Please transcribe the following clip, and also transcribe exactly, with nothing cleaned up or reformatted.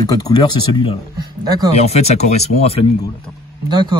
Le code couleur, c'est celui-là. D'accord. Et en fait, ça correspond à Flamingo. Là. D'accord.